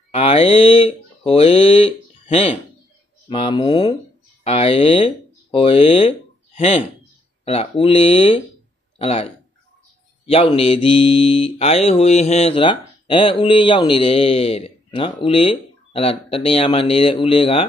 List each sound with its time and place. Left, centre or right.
0.1 s speech: left
3.3 s mantra: left
4.5 s speech: left
7.4 s mantra: left
8.9 s speech: left
10.2 s mantra: left